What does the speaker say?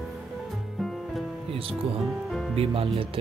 इसको हम बी मान लेते हैं।